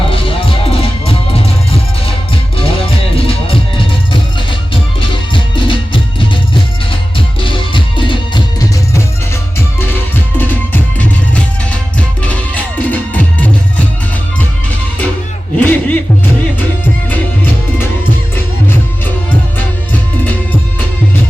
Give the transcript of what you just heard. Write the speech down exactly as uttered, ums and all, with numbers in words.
વાહ વાહ વાહ રમેશ. હી.